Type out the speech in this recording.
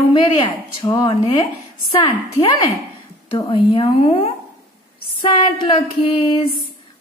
ઉમેર્યા, 6 અને 7 થયા ને? તો અહીંયા હું 7 લખીશ.